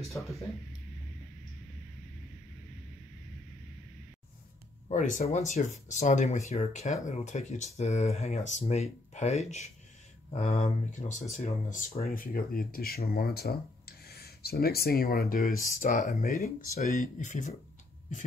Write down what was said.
This type of thing. Alrighty, so once you've signed in with your account, it'll take you to the Hangouts Meet page. You can also see it on the screen if you've got the additional monitor. So the next thing you want to do is start a meeting. So if you